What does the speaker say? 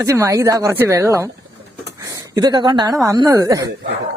കുറച്ച് മൈദ, കുറച്ച് വെള്ളം, ഇതൊക്കെ കൊണ്ടാണ് വന്നത്.